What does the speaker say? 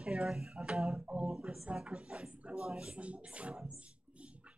Care about all who sacrifice their lives in my service.